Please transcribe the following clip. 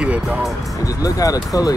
That dog. And just look how the color